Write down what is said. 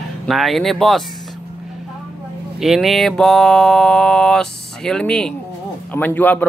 Nah, ini bos. Ini bos Hilmi menjual.